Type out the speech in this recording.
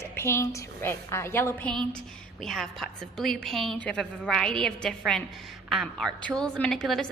Paint, red, yellow paint. We have pots of blue paint. We have a variety of different art tools and manipulatives.